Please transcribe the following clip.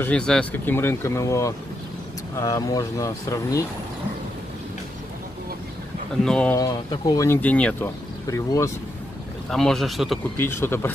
Даже не знаю, с каким рынком его можно сравнить. Но такого нигде нету. Привоз. Там можно что-то купить, что-то.